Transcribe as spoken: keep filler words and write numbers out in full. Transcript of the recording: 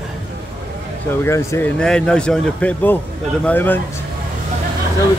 So we're going to sit in there, no sign of Pitbull at the moment. So we're